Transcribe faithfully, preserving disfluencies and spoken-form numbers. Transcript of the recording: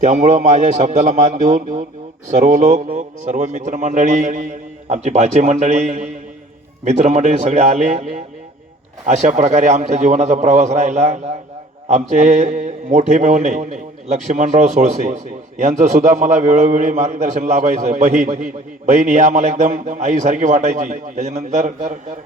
त्यामुळं माझ्या शब्दाला मान देऊन सर्व लोक, सर्व मित्रमंडळी, आमची भाचे मंडळी, मित्रमंडळी सगळे आले. अशा प्रकारे आमच्या जीवनाचा प्रवास राहिला. आमचे मोठे मेवणे लक्ष्मणराव सोळसे यांचं सुद्धा मला वेळोवेळी मार्गदर्शन लाभायचं. बहीण बहीण ही आम्हाला एकदम आईसारखी वाटायची. त्याच्यानंतर.